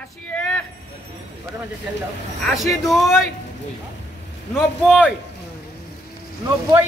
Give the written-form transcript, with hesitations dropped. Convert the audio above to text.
81, 82, 90, 90।